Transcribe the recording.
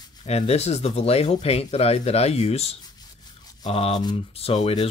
And this is the Vallejo paint that I use. So it is